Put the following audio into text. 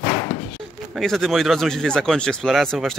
No niestety, moi drodzy, musimy zakończyć eksplorację, ponieważ